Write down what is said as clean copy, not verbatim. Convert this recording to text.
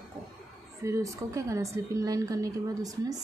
फिर उसको क्या करना है, स्लीपिंग लाइन करने के बाद उसमें।